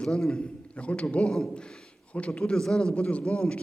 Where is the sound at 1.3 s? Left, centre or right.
Centre.